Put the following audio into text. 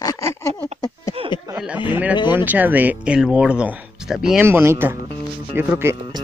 La primera concha de El Bordo. Está bien bonita. Yo creo que.